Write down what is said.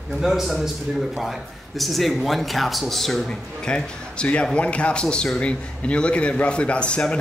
You'll notice on this particular product, this is a one capsule serving, okay? So you have one capsule serving, and you're looking at roughly about 7.